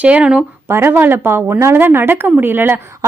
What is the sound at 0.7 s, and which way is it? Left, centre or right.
A woman's voice, right.